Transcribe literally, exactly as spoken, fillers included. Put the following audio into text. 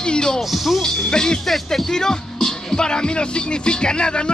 Tiro. ¿Tú pediste este tiro? Para mí no significa nada, no.